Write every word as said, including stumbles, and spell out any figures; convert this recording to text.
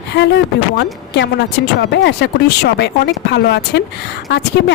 Hello everyone, কেমন আছেন সবাই? আশা করি সবাই অনেক ভালো আছেন। আজকে আমি